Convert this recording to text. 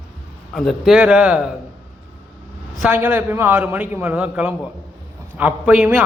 அந்த தேரை சாயங்காலம் எப்பயுமே 6 மணிக்கு மேலே தான் கிளம்புவோம். அப்பயுமே.